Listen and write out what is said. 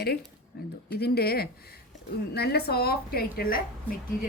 ഇതിന്റെ നല്ല സോഫ്റ്റ് ആയിട്ടുള്ള മെറ്റീരിയൽ.